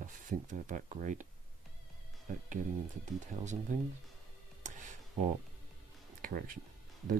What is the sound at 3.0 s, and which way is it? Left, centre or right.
Speech, right.